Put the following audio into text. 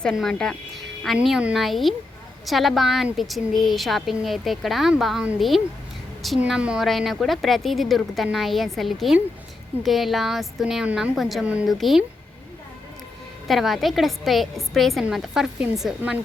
అనమాట అన్నీ ఉన్నాయి. చాలా బాగా అనిపించింది షాపింగ్ అయితే ఇక్కడ బాగుంది. చిన్న మోరైనా కూడా ప్రతిదీ దొరుకుతున్నాయి అసలుకి. ఇంకా ఇలా వస్తూనే ఉన్నాం కొంచెం ముందుకి. తర్వాత ఇక్కడ స్ప్రేస్ అనమాట, పర్ఫ్యూమ్స్. మనకి.